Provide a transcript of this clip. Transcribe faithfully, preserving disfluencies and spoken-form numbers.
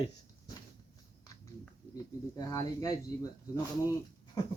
Pili ka halin guys, sunog kamong.